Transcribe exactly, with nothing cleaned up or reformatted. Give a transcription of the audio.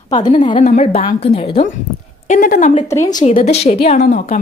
അപ്പോൾ അതിന് നേരെ നമ്മൾ ബാങ്ക് എന്ന് എഴുതും. എന്നിട്ട് നമ്മൾ ഇത്രയും ചെയ്തത് ശരിയാണോ നോക്കാൻ.